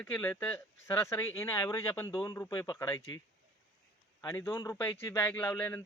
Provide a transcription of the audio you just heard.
केलं तर सरासरी इन ॲव्हरेज आपण 2 रुपये पकडायची आणि 2 रुपयाची बॅग लावल्यानंतर.